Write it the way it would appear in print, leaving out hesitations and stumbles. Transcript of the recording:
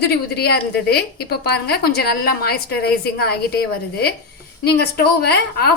உதிரி உதிரியாக இருந்தது. இப்போ பாருங்கள், கொஞ்சம் நல்லா மாய்ஸ்சரைசிங்காக ஆகிட்டே வருது. நீங்கள் ஸ்டோவை ஆஃப்